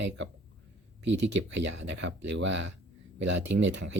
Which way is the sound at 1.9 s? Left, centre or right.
Right.